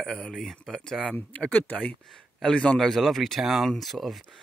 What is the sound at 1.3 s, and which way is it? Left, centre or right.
Speech, left.